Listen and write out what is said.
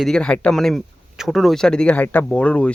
এদিকের হাইটটা মানে ছোট রয়েছে আর এদিকের হাইটটা বড় রয়েছে।